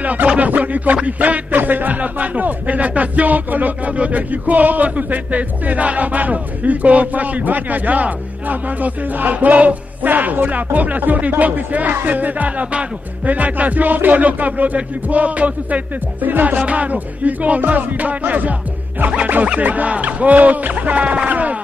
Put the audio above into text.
La población y con mi gente se da la mano. En la estación con los cabros del hip hop, con sus entes se da la mano. Y con Transilvania ya la mano se da. Con la población y con mi gente se da la mano. En la estación con los cabros del hip hop, con sus entes se da la mano. Y con Transilvania ya la mano se da. Goza.